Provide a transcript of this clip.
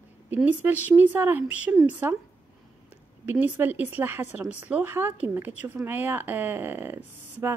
بالنسبة للشميسه راه مشمسه. بالنسبة للاصلاحات راه مصلوحه كما كتشوفوا معايا. الصباغه.